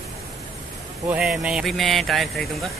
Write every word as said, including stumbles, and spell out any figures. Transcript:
वो है, मैं अभी मैं टायर खरीदूंगा।